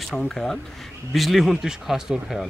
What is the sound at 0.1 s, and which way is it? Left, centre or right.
Speech, centre.